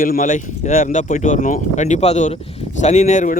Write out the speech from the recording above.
மலை எதாக இருந்தால் போயிட்டு வரணும். கண்டிப்பாக அது ஒரு சனி நேர்.